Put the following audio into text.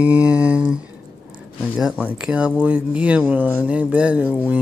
I got my Cowboys gear on. They better win.